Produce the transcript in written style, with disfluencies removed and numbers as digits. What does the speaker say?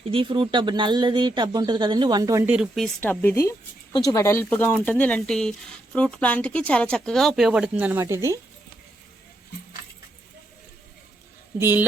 ఇది fruit tub, నల్లది tub ఉంటుంది కదండి, 120 రూపీస్ టబ్. ఇది కొంచెం వెడల్పుగా ఉంటుంది. ఇలాంటి ఫ్రూట్ ప్లాంట్కి చాలా చక్కగా ఉపయోగపడుతుంది అనమాట ఇది. దీనిలో.